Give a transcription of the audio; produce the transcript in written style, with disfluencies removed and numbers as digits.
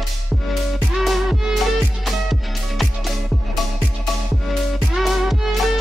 (no speech)